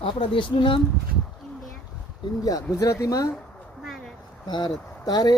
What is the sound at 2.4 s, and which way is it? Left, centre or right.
Speech, left.